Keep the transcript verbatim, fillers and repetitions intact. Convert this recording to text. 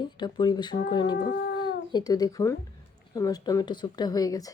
এটা পরিবেশন করে নিব। এই তো দেখুন, আমার টমেটো স্যুপটা হয়ে গেছে।